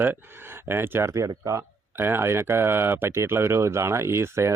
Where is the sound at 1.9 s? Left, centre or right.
Right.